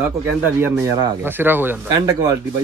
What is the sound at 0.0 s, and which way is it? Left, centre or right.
Speech, centre.